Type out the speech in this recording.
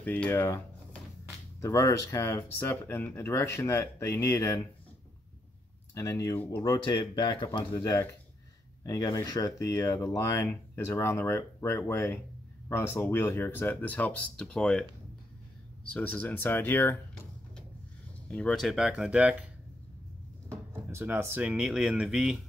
The rudder is kind of set up in the direction that you need it in, and then you will rotate it back up onto the deck. And you got to make sure that the line is around the right way around this little wheel here, because this helps deploy it. So this is inside here, and you rotate back on the deck, and so now it's sitting neatly in the V.